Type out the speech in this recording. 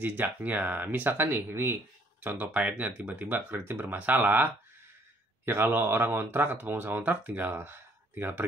Jejaknya. Misalkan nih, ini contoh pahitnya, tiba-tiba kreditnya bermasalah. Ya kalau orang kontrak atau pengusaha kontrak tinggal pergi.